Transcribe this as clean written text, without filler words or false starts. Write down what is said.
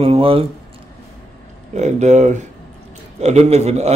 One, and I don't have an